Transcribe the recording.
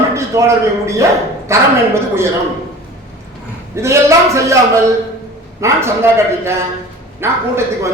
Committee தோழர்களுடைய தரம் என்பது உயரும். இதையெல்லாம் செய்யாமல் நான் சந்தா கட்டிட்டேன், நான் கூட்டத்துக்கு.